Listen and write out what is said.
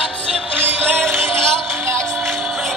Simply laying out the facts.